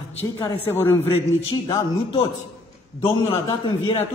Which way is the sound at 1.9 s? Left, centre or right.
Left.